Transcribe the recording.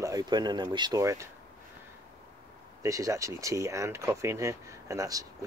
Open, and then we store it. This is actually tea and coffee in here, and that's we.